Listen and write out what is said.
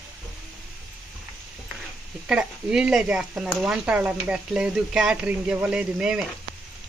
ఇక్కడ వీళ్ళే చేస్తున్నారు, వంట వాళ్ళని పెట్టలేదు, క్యాటరింగ్ ఇవ్వలేదు, మేమే.